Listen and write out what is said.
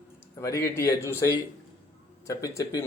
வடிகட்டிய ஜூஸை சப்பி சப்பி.